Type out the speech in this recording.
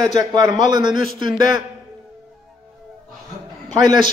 Malının üstünde paylaşım.